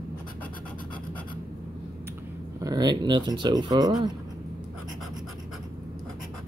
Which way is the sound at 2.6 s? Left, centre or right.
Centre.